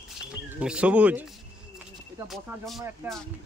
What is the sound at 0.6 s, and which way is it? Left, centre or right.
Speech, centre.